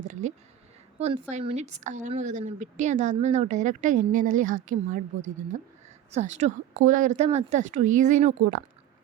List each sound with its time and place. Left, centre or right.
0.1 s a sound: right
0.9 s a woman's voice: right
6.1 s a woman's voice: right